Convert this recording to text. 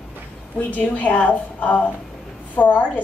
We do have, for our